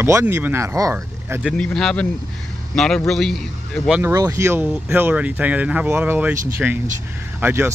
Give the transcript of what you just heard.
It wasn't even that hard. I didn't even have it wasn't a real hill or anything. I didn't have a lot of elevation change. I just